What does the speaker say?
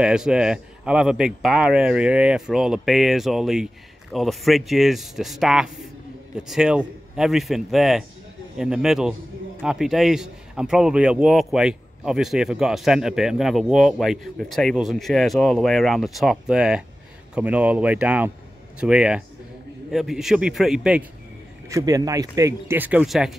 There's there. I'll have a big bar area here for all the beers, all the fridges, the staff, the till, everything there in the middle. Happy days. And probably a walkway. Obviously, if I've got a centre bit, I'm going to have a walkway with tables and chairs all the way around the top there, coming all the way down to here. It should be pretty big. It should be a nice big discotheque.